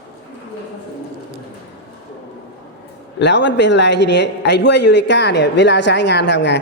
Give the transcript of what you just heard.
แล้วมันเป็นอะไรทีนี้ไอ้ถ้วยยูเรกาเนี่ยเวลาใช้งานทำไง